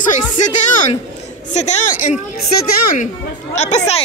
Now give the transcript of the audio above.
Wait, sit down. Sit down and sit down. Up aside.